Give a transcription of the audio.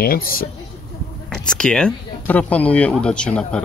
Kie. Proponuję udać się na peron.